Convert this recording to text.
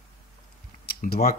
Два.